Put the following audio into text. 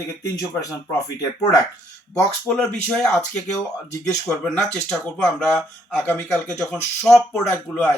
থেকে 300% প্রফিটের product. Box পোলোর বিষয়ে আজকে কেউ জিজ্ঞেস করবেন না, চেষ্টা করব আমরা আগামীকালকে যখন সব প্রোডাক্টগুলো।